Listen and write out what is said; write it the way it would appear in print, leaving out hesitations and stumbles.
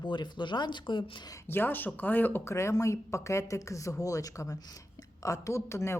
Наборів Лужанської я шукаю окремий пакетик з голочками. А тут не